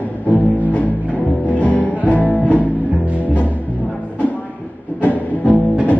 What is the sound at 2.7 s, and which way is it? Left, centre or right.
Music, right.